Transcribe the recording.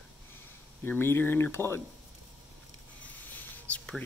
Your meter and your plug. It's pretty